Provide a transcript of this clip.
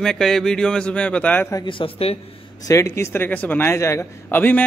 मैं कई वीडियो में सुबह बताया था कि सस्ते शेड किस तरीके से बनाया जाएगा। अभी मैं